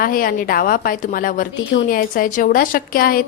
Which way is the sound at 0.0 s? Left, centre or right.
Left.